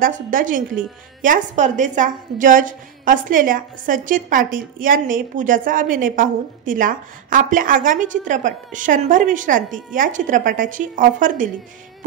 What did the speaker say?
सुद्धा जिंकली. या स्पर्धेचा जज असलेल्या सच्चित पाटील यांनी पूजाचा अभिनय पाहून तिला आपल्या आगामी चित्रपट क्षणभर विश्रांती या चित्रपटाची ऑफर दिली.